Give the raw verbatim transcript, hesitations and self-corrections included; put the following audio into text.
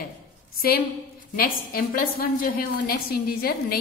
Same next m plus one जो है वो नेक्स्ट इंटीजर नहीं।